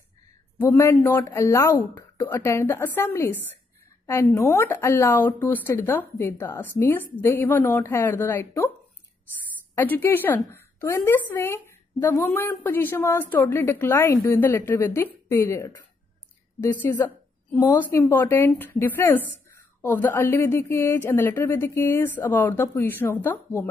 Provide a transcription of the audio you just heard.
Women not allowed to attend the assemblies and not allowed to study the Vedas, means they even not had the right to education. So in this way, the woman position was totally declined during the later Vedic period. This is the most important difference of the early Vedic age and the later Vedic age about the position of the woman.